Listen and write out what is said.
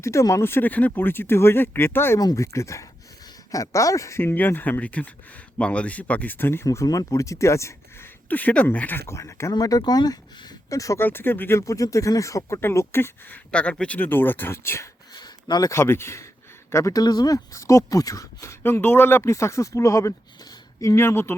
প্রতিটা মানুষের এখানে পরিচিতি হয়ে যায় ক্রেতা এবং বিক্রেতা। হ্যাঁ, তার ইন্ডিয়ান, আমেরিকান, বাংলাদেশি, পাকিস্তানি, মুসলমান পরিচিতি আছে, তো সেটা ম্যাটার করে না। কেন ম্যাটার করে না? কারণ সকাল থেকে বিকেল পর্যন্ত এখানে সবকটা লোককেই টাকার পেছনে দৌড়াতে হচ্ছে, নাহলে খাবে কি? ক্যাপিটালিজমে স্কোপ প্রচুর এবং দৌড়ালে আপনি সাকসেসফুলও হবেন। ইন্ডিয়ার মতো।